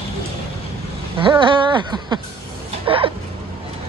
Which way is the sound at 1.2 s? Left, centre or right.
Centre.